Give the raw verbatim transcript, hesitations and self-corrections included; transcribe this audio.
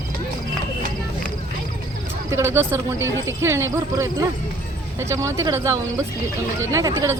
तिकडं घसरगुंडी ही ते खेळणे भरपूर आहेत ना, त्याच्यामुळे तिकडं जाऊन बसली, म्हणजे नाही का तिकडं.